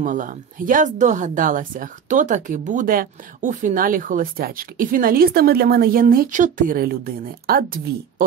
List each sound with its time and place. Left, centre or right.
0.0 s speech: right